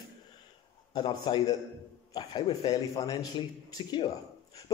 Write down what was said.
And I'd say that, okay, we're fairly financially secure. But